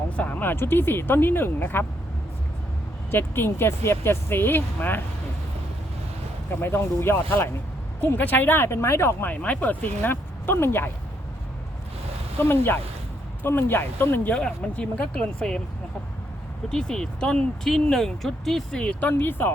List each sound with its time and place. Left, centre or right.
0.2 s speech: left
3.1 s speech: left
6.6 s speech: left
9.2 s speech: left
12.4 s speech: left
14.3 s speech: centre
16.6 s speech: centre; by 19.5 s left